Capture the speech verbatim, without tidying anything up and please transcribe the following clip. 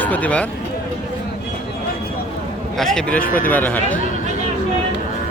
বৃহস্পতিবার, আজকে বৃহস্পতিবারের হাট।